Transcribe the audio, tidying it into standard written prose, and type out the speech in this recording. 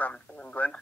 From New England.